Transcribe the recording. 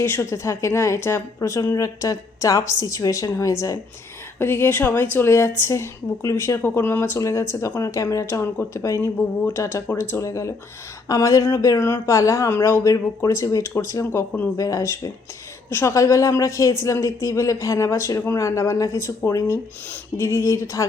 শেষ হতে থাকে না, এটা প্রচণ্ড একটা টাফ সিচুয়েশন হয়ে যায়। ওদিকে সবাই চলে যাচ্ছে, বকুল বিশের খোকন মামা চলে গেছে, তখন আর ক্যামেরাটা অন করতে পারিনি। বুবুও টাটা করে চলে গেল। আমাদের হলো বেরোনোর পালা, আমরা উবের বুক করেছি, ওয়েট করছিলাম কখন উবের আসবে। তো সকালবেলা আমরা খেয়েছিলাম, দেখতেই পেলে ফেনা বা সেরকম রান্নাবান্না কিছু করিনি, দিদি যেহেতু।